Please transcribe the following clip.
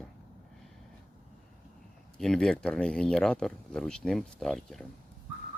Інвекторний генератор з ручним стартером.